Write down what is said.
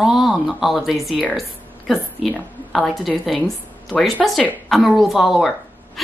Wrong all of these years because, you know, I like to do things the way you're supposed to. I'm a rule follower.